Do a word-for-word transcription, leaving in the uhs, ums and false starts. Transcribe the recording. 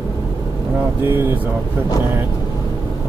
What I'll do is I'll put that.